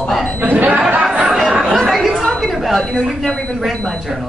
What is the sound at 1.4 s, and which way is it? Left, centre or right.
Chatter, centre.